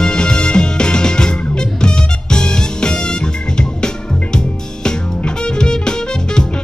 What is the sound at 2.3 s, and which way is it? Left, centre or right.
Music, left.